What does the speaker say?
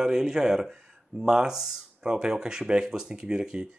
Ele já era. Mas para pegar o cashback você tem que vir aqui.